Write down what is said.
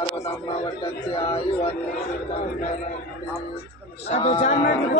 Dhammā vaḍḍhanti, āyu vaṇṇo sukhaṃ balaṃ.